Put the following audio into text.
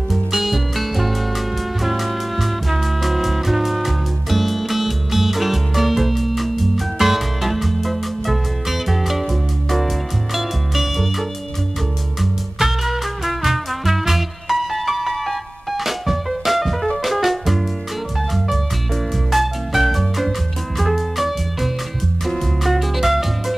(no speech)